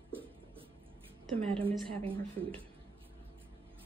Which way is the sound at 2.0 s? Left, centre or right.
Centre.